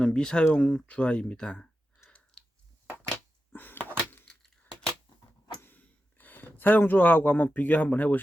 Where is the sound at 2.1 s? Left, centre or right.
Centre.